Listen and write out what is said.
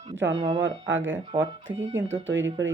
জন্মাবার আগে পর থেকেই কিন্তু তৈরি করে।